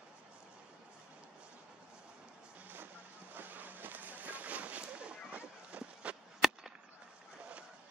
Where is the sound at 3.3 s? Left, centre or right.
Right.